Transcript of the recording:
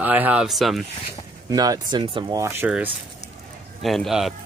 I have some nuts and some washers and